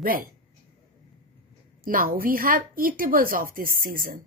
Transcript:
Well. Now we have eatables of this season.